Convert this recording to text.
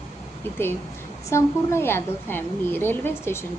इथे संपूर्ण Yadav family railway station.